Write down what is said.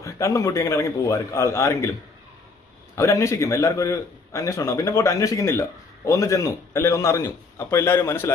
കണ്ണും പൂട്ടി അങ്ങനെ ഇറങ്ങി പോകും ആരെങ്കിലും? അവരന്വേഷിക്കും, എല്ലാവർക്കും ഒരു അന്വേഷണം ഉണ്ടാവും. പിന്നെ പോട്ടെ, അന്വേഷിക്കുന്നില്ല, ഒന്ന് ചെന്നു അല്ലെങ്കിൽ ഒന്ന് അറിഞ്ഞു, അപ്പൊ എല്ലാവരും മനസ്സിലായി.